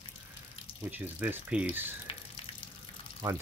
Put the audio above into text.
which is this piece, on